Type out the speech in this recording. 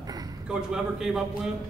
Coach Weber came up with.